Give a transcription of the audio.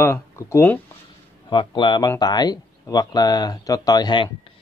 Cuốn hoặc là băng tải hoặc là cho tời hàng.